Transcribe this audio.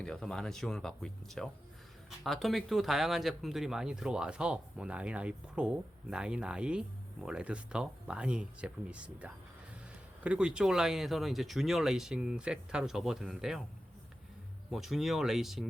되어서 많은 지원을 받고 있죠. 아토믹도 다양한 제품들이 많이 들어와서 뭐 9i 프로, 9i, 뭐 레드스터 많이 제품이 있습니다. 그리고 이쪽 라인에서는 이제 주니어 레이싱 섹터로 접어드는데요. 뭐 주니어 레이싱.